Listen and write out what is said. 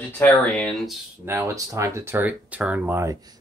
Vegetarians, now it's time to turn my